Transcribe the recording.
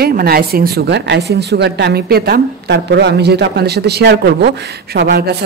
মানে icing sugar. Icing সুগারটা আমি পেতাম, তারপরেও আমি যেহেতু আপনাদের সাথে শেয়ার করব, সবার কাছে।